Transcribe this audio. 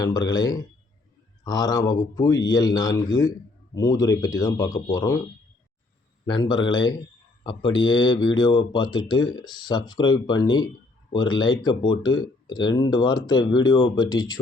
நண்பர்களே, ஆறாம் வகுப்பு இயல் 4 மூதுரை பற்றி தான் பார்க்க போகிறோம். நண்பர்களே, அப்படியே வீடியோவை பார்த்துட்டு சப்ஸ்கிரைப் பண்ணி ஒரு லைக்கை போட்டு ரெண்டு வார்த்தை வீடியோவை பற்றி.